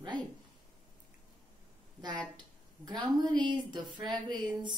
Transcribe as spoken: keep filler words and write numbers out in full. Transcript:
Right? That grammar is the fragrance.